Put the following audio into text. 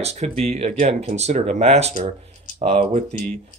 Could be, again, considered a master with the